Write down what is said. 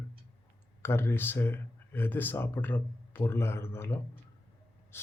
கர்ரீஸு எது சாப்பிட்ற பொருளாக இருந்தாலும்.